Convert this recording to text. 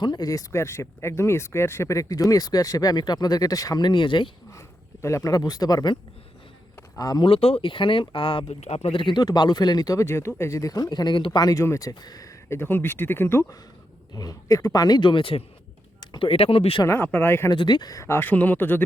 এই যে square shape, একদমই স্কোয়ার শেপের একটি জমি। স্কোয়ার শেপে আমি একটু আপনাদেরকে এটা সামনে নিয়ে যাই, তাহলে আপনারা বুঝতে পারবেন। মূলত এখানে আপনাদের কিন্তু একটু বালু ফেলে নিতে হবে, যেহেতু এই যে দেখুন এখানে কিন্তু পানি জমেছে। এই দেখুন বৃষ্টিতে কিন্তু একটু পানি জমেছে। তো এটা কোনো বিষয় না, আপনারা এখানে যদি সুন্দর মতো যদি